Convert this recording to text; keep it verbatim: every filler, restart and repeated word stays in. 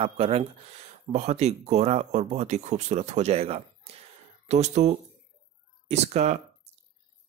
आपका रंग बहुत ही गोरा और बहुत ही खूबसूरत हो जाएगा। दोस्तों, इसका।